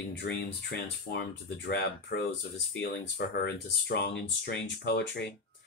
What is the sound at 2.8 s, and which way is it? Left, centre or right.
Speech, left.